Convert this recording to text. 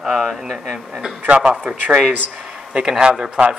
and drop off their trays, they can have their platform.